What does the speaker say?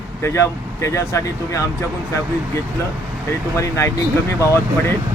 त्याच्यासाठी तुम्ही आमच्याकडून फॅब्रिक घेतलं तरी तुम्हाला नाईटी कमी भावात पडेल.